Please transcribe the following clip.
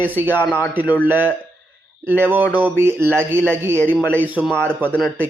Indonesia நாட்டிலுள்ள லெவோடோபி லகி லகி எரிமலை சுமார் 18